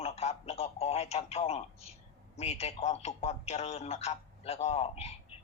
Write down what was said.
นะครับ แล้วก็ขอให้ทางช่อง มีแต่ความสุขความเจริญนะครับ แล้วก็